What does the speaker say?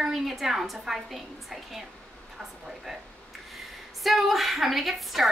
Narrowing it down to 5 things. I can't possibly, but so I'm gonna get started.